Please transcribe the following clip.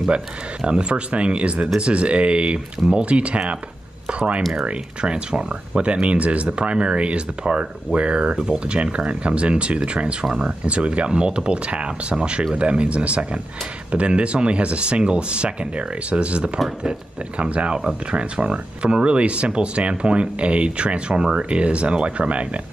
But the first thing is that this is a multitap primary transformer. What that means is the primary is the part where the voltage and current comes into the transformer. And so we've got multiple taps, and I'll show you what that means in a second. But then this only has a single secondary. So this is the part that comes out of the transformer. From a really simple standpoint, a transformer is an electromagnet.